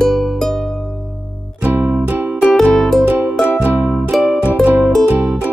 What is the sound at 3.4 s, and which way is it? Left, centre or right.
Music, right.